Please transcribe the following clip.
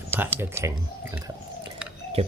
พระจะแข็งนะครับ จะ